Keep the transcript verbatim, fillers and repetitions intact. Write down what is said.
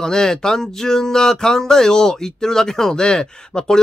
がね、単純な考えを言ってるだけなので、まあ、これ